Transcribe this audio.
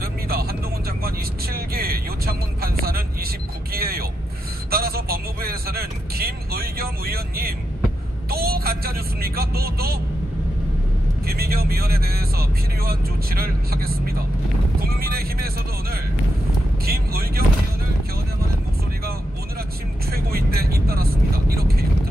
됩니다. 한동훈 장관 27기, 유창훈 판사는 29기예요. 따라서 법무부에서는 김의겸 의원님 또 가짜뉴스입니까? 또? 김의겸 의원에 대해서 필요한 조치를 하겠습니다. 국민의힘에서도 오늘 김의겸 의원을 겨냥하는 목소리가 오늘 아침 최고위 때 잇따랐습니다. 이렇게요.